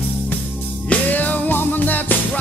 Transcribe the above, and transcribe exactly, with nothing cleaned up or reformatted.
Yeah, woman, that's right.